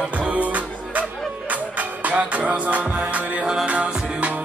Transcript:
Got girls online with it, hold on now, city.